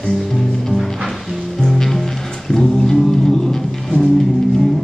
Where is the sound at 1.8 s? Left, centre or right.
Centre.